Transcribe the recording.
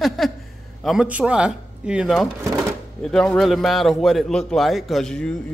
I'm gonna try, you know. It don't really matter what it looked like, because you